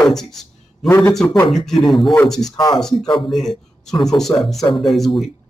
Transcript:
Royalties. You want to get to the point you get in royalties constantly coming in 24/7, 7 days a week.